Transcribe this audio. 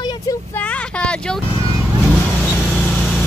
You're too fast. Joke.